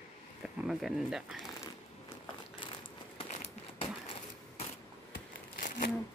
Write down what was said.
Ito, maganda. Ito.